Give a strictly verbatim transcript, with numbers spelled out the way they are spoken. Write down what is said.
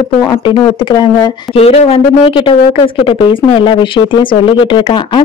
போ அப்படின்னு ஒத்துக்கிறாங்க. ஹீரோ வந்து மே கிட்ட ஒர்க்கர்ஸ் கிட்ட பேசின எல்லா விஷயத்தையும் சொல்லிக்கிட்டு இருக்கான்.